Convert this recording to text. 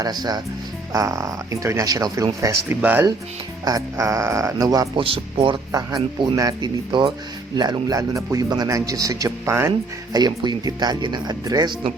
Sa International Film Festival at nawa po suportahan po natin ito, lalong-lalo na po yung mga nandyan sa Japan. Ayan po yung detalye ng address, no?